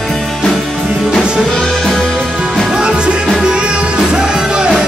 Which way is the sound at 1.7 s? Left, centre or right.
Centre.